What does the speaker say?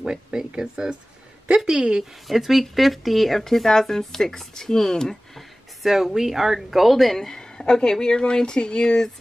What week is this? 50. It's week 50 of 2016. So we are golden. Okay, we are going to use